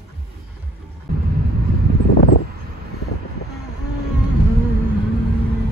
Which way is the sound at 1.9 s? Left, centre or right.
Right.